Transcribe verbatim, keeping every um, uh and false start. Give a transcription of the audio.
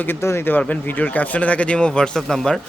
কিন্তু নিতে পারবেন। ভিডিওর ক্যাপশনে থাকে যে WhatsApp number.